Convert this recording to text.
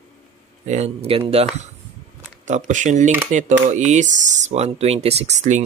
Ayan, ganda. Tapos yung link nito is 126 link.